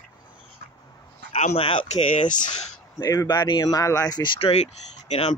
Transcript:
I'm an outcast. Everybody in my life is straight, and I'm